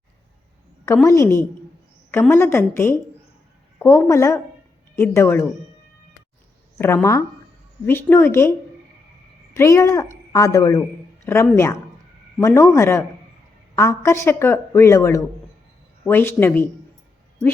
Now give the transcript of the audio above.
ಕಮಲಿನಿ, ಕಮಲದಂತೆ ಕೋಮಲ ಇದ್ದವಳು. ರಮಾ, ವಿಷ್ಣುವಿಗೆ ಪ್ರಿಯಳಾದವಳು. ರಮ್ಯಾ, ಮನೋಹರ ಆಕರ್ಷಕವುಳ್ಳವಳು. ವೈಷ್ಣವಿ.